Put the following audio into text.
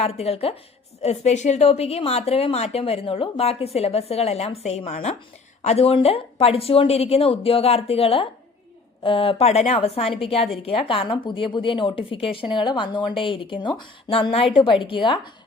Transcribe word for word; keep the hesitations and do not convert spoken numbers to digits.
ഉദ്യോഗാർത്ഥികൾക്ക് special topic മാത്രമേ മാറ്റം വരുന്നുള്ളൂ. ബാക്കി സിലബസുകളെല്ലാം സെയിം ആണ്. അതുകൊണ്ട് പഠിച്ചുകൊണ്ടിരിക്കുന്ന ഉദ്യോഗാർത്ഥികൾ പഠനം അവസാനിപ്പിക്കാതിരിക്കുക. കാരണം പുതിയ പുതിയ നോട്ടിഫിക്കേഷനുകൾ വന്നുകൊണ്ടേയിരിക്കുന്നു. നന്നായിട്ട് പഠിക്കുക.